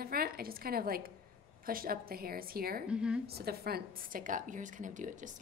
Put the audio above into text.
The front, I just kind of like push up the hairs here so the front stick up. Yours kind of do it just.